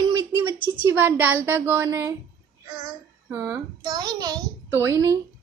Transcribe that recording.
में इतनी अच्छी अच्छी बात डालता कौन है? हाँ। तो ही नहीं। तो ही नहीं।